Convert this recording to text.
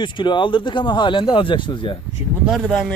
100 kilo aldırdık ama halen de alacaksınız yani. Şimdi bunlar da ben.